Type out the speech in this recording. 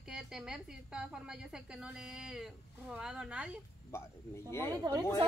Que temer, si de todas formas yo sé que no le he robado a nadie. Va, me llega, ¿cómo es?